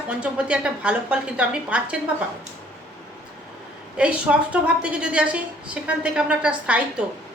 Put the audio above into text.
পঞ্চমপতি একটা ভালো ফল কিন্তু আপনি পাচ্ছেন বা পাবেন। এই ষষ্ঠ ভাব থেকে যদি আসি, সেখান থেকে আপনার একটা স্থায়িত্ব।